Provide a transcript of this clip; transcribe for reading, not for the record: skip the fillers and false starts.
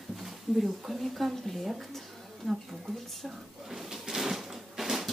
Брюками комплект на пуговицах.